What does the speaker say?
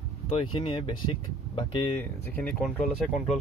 তো এইখিনিয়ে বেছিক, বাকী যিখিনি কণ্ট্ৰল আছে কণ্ট্ৰল।